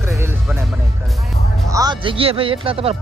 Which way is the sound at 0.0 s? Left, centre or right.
Centre.